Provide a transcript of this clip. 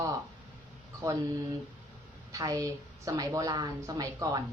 คน ไทยสมัยโบราณสมัยก่อน